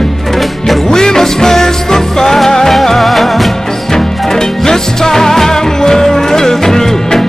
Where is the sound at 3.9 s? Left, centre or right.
Centre.